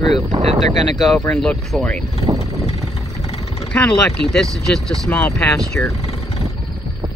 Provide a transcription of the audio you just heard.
Group that they're going to go over and look for him. We're kind of lucky. This is just a small pasture.